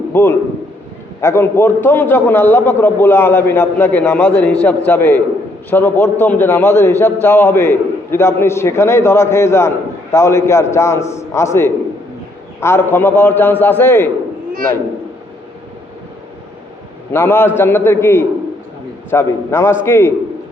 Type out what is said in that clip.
ভুল। এখন প্রথম যখন আল্লাহ পাক রব্বুল আলামিন আপনাকে নামাজের হিসাব চাবে, সর্বপ্রথম যে নামাজের হিসাব চাওয়া হবে, যদি আপনি সেখানেই ধরা খেয়ে যান, তাহলে কি আর চান্স আছে? আর ক্ষমা পাওয়ার চান্স আছে? নাই। নামাজ জান্নাতের কি চাবি? নামাজ কি?